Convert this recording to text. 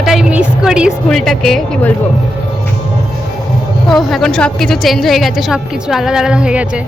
এতটাই মিস করি স্কুলটাকে, কি বলবো। ও এখন সব কিছু চেঞ্জ হয়ে গেছে, সব কিছু আলাদা আলাদা হয়ে গেছে।